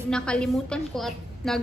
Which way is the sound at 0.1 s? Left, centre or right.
Centre.